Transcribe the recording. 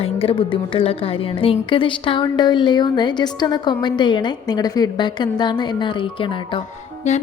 ഭയങ്കര ബുദ്ധിമുട്ടുള്ള കാര്യമാണ്. നിങ്ങൾക്കിത് ഇഷ്ടമാവുണ്ടോ ഇല്ലയോ എന്ന് ജസ്റ്റ് ഒന്ന് കമൻറ്റ് ചെയ്യണേ. നിങ്ങളുടെ ഫീഡ്ബാക്ക് എന്താണെന്ന് എന്നെ അറിയിക്കണം കേട്ടോ. ഞാൻ.